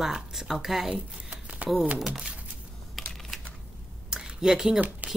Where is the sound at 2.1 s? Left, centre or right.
Centre.